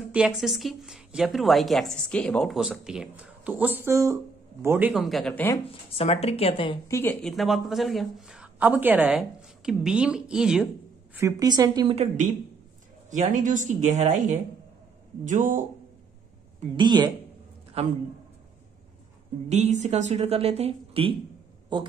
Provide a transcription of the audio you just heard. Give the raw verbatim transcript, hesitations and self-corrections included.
सकती है एक्सिस की या फिर वाई के एक्सिस के अबाउट हो सकती है। तो उस बॉडी को हम क्या करते हैं, सिमेट्रिक कहते हैं। ठीक है, इतना बात पता चल गया। अब कह रहा है कि beam is fifty centimetre deep, यानी जो उसकी गहराई है जो डी है, हम डी से कंसीडर कर लेते हैं डी। ओके।